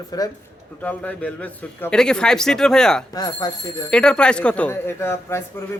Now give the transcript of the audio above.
Frame, টোটালটাই velvet sweet কাপড়। এটা কি 5 সিটার ভাইয়া? হ্যাঁ, 5 সিটার। এটার প্রাইস কত? এটা প্রাইস পড়বে।